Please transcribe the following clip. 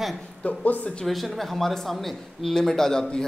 तो उस सिचुएशन में हमारे सामने लिमिट आ जाती है।